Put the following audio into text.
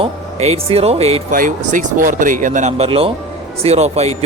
8085643 എന്ന നമ്പറിലോ 05.